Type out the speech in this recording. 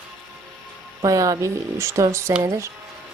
Bayağı bir 3-4 senedir.